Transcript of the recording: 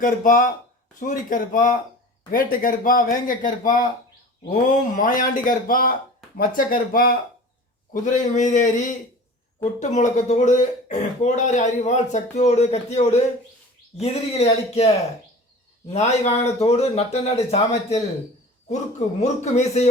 கருப்பா, சூரி கருப்பா, வேட்டை கருப்பா, வேங்க கருப்பா, ஓம் மாயாண்டி கருப்பா, மச்ச கருப்பா, குதிரை மீதேறி கொட்டு முழக்கத்தோடு கோடாரி அறிவாள் சக்தியோடு கத்தியோடு எதிரிகளை அழிக்க நாய் வாகனத்தோடு நட்ட நடு சாமத்தில் குறுக்கு முறுக்கு மீசையோடு.